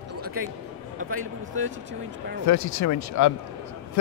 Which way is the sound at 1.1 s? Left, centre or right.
Right.